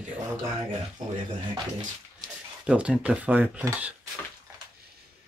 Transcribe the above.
Old Aga, or whatever the heck it is. Built into the fireplace.